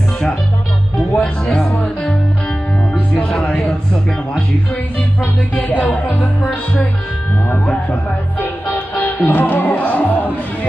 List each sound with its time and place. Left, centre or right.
1.4 s music: centre
5.2 s music: left